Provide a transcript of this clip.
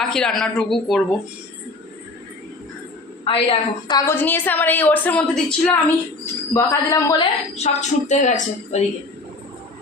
বাকি রান্নাটুকু করব। আর এই দেখো কাগজ নিয়ে এসে আমার এই ওটসের মধ্যে দিচ্ছিল, আমি বকা দিলাম বলে সব ছুটতে গেছে ওদিকে।